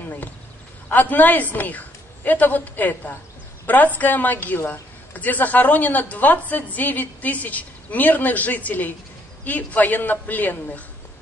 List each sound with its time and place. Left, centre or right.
0.8 s a woman's voice: left